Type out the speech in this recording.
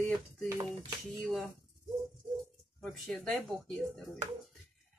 Рецепты учила. Вообще, дай бог ей здоровья.